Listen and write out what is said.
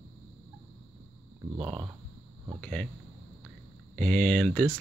Law, okay? And this